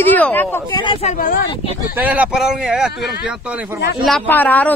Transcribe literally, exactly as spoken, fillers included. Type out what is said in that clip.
Dios. La coquera El Salvador. Es que ustedes la pararon y allá estuvieron tirando toda la información. La pararon.